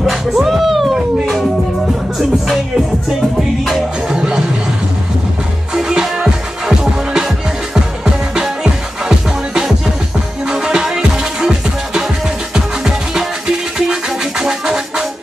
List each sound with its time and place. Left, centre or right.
0.0 s cat: centre
1.2 s music: centre
4.1 s music: centre
5.8 s music: centre
8.0 s music: centre
10.5 s music: centre